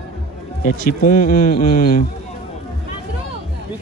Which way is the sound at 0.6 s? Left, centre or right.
Left.